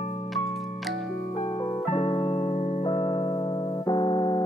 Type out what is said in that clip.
(no speech)